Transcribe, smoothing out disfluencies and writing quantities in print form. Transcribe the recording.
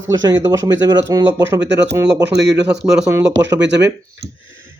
করলে সংক্ষিপ্ত প্রশ্ন পেয়ে যাবে। রচনামূলক প্রশ্ন পেতে রচনামূলক প্রশ্ন লিখে ভিডিও সার্চ করলে রচনামূলক প্রশ্ন পেয়ে যাবে।